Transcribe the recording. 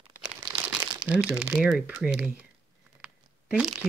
Those are very pretty. Thank you.